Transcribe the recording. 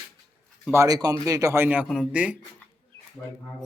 বাড়ি কমপ্লিট হয়নি এখন অবধি।